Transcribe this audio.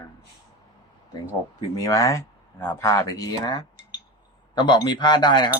เต็งหกผิดมีไหมพลาดไปทีนะ ก็บอกมีพลาดได้นะครับ